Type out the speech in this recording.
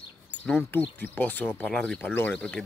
Non tutti possono parlare di pallone perché